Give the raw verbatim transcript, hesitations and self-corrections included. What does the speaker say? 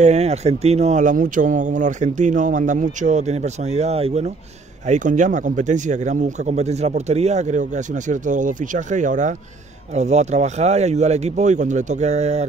Argentino, habla mucho como, como los argentinos, manda mucho, tiene personalidad y bueno, ahí con llama, competencia, queremos buscar competencia en la portería, creo que ha sido un acierto los dos fichajes y ahora a los dos a trabajar y ayudar al equipo y cuando le toque.